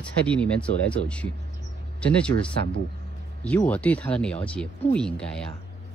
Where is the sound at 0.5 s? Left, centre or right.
Centre.